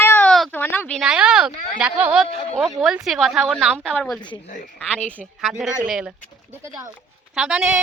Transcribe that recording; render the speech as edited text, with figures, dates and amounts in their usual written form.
তোমার নাম বিনায়ক। দেখো ও ও বলছে কথা, ওর নামটা আবার বলছে। আর এসে হাত ধরে চলে এলো। সাবধানে।